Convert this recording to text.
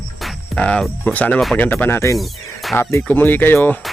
Sana mapaganda pa natin. Update ko muli kayo.